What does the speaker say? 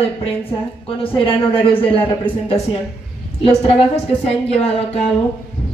De prensa conocerán horarios de la representación, los trabajos que se han llevado a cabo.